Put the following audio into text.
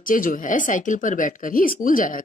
बच्चे जो है साइकिल पर बैठकर ही स्कूल जाया।